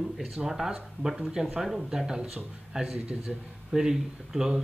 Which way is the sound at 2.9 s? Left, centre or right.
Right.